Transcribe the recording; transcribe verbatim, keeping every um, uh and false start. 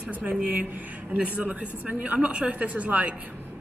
Christmas menu, and this is on the Christmas menu. I'm not sure if this is like